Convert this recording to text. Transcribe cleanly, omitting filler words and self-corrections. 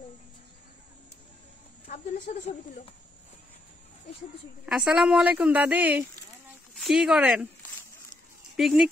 আব্দুল্লাহর সাথে ছবি তুলো। আসসালামু আলাইকুম দাদি, কি করেন? পিকনিক।